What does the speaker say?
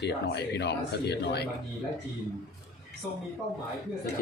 เทศหน่อยพี่น้องมะเขือเทศหน่อย เยอรมนีและจีน ทรงมีเป้าหมายเพื่อสนับ